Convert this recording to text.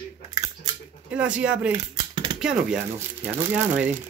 E la si apre piano piano, piano piano, vedi?